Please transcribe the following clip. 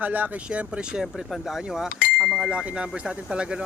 Kalaki, syempre, tandaan nyo ha, ang mga lucky numbers natin talaga.